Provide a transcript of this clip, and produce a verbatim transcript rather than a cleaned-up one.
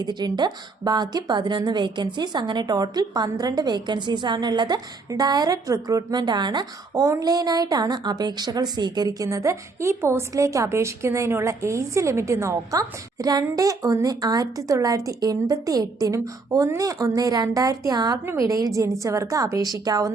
ചെയ്തിട്ടുണ്ട്. ബാക്കി പതിനൊന്ന് വേക്കൻസീസ്, അങ്ങനെ ടോട്ടൽ പന്ത്രണ്ട് വേക്കൻസീസ് ആണുള്ളത്. ഡയറക്റ്റ് റിക്രൂട്ട്മെൻ്റ് ആണ്. ഓൺലൈനായിട്ടാണ് അപേക്ഷകൾ സ്വീകരിക്കുന്നത്. ഈ പോസ്റ്റിലേക്ക് അപേക്ഷിക്കുന്നതിനുള്ള ഏജ് ലിമിറ്റ് നോക്കാം. രണ്ട് ഒന്ന് ആയിരത്തി തൊള്ളായിരത്തി എൺപത്തി എട്ടിനും ഒന്ന് ഒന്ന് രണ്ടായിരത്തി ആറിനും ഇടയിൽ ജനിച്ചവർക്ക് അപേക്ഷിക്കാവുന്ന.